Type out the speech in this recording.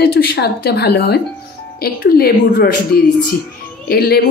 একটু স্বাদটা ভালো হয়। একটু লেবুর রস দিয়ে দিচ্ছি। এই লেবু।